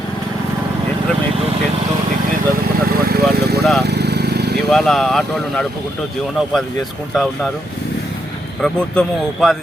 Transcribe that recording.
Intermediate, 10th, degree చదువుకున్నటువంటి వాళ్ళు కూడా ఇవాళ ఆటోలు నడుపుకుంటూ జీవనోపాధి చేసుకుంటూ ఉన్నారు. ప్రభుత్వము ఉపాధి.